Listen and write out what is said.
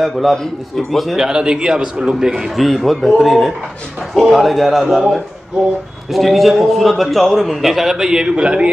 गुलाबी, इसके पीछे प्यारा देखिए आप इसको लुक देखिए जी, बहुत बेहतरीन है। 11,500 में। इसके पीछे खूबसूरत बच्चा और है मुंडा। जी साहब भाई, ये भी गुलाबी।